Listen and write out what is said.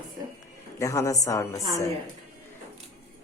Lahana sarması. Karnıyarık.